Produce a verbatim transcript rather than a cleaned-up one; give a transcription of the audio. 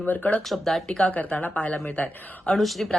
कडक शब्दात टीका करताना पाहायला मिळत आहेत. अनुश्री.